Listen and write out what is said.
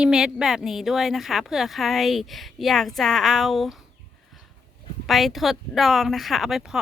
มีเม็ดแบบนี้ด้วยนะคะเผื่อใครอยากจะเอา ไปทดลองนะคะ เอาไปเพาะ